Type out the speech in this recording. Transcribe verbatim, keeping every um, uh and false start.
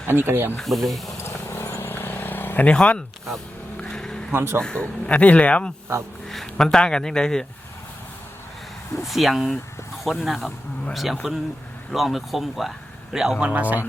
อันนี้กระแหลมหมดเลย อันนี้ฮอน ครับฮอนสองตัว อันนี้แหลม ครับ มันต่างกันยังไงพี่ เสียงคนนะครับ เสียงคนร้องไม่คมกว่าเลยเอาฮอนมาใส่